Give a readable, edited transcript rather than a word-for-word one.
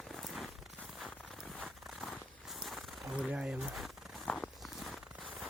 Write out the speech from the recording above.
Гуляємо.